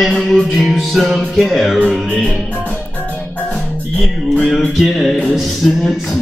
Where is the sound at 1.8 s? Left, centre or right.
Centre.